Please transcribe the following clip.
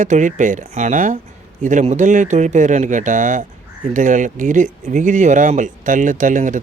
தொழிற்பெயர். ஆனால் இதில் முதல்நிலை தொழிற்பெயர்னு கேட்டால் இந்த இரு விகுதி வராமல் தள்ளு தள்ளுங்கிறது.